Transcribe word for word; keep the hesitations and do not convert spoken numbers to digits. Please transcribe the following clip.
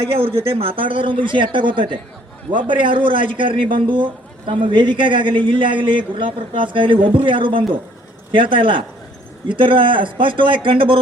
ಅವ್ರ ಜೊತೆ ಮಾತಾಡಿದ್ರ ಒಂದು ವಿಷಯ ಅಟ್ಟ ಗೊತ್ತೈತೆ. ಒಬ್ಬರು ಯಾರು ರಾಜಕಾರಣಿ ಬಂದು ತಮ್ಮ ವೇದಿಕೆಗಾಗಲಿ, ಇಲ್ಲಿ ಆಗಲಿ, ಗುರ್ಲಾಪುರ ಕ್ರಾಸ್ಗಾಗಲಿ ಒಬ್ಬರು ಯಾರು ಬಂದು ಹೇಳ್ತಾ ಇಲ್ಲ. ಈ ಥರ ಸ್ಪಷ್ಟವಾಗಿ ಕಂಡು ಬರೋ.